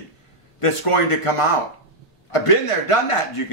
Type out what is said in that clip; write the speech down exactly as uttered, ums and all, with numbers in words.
that's going to come out. I've been there, done that, you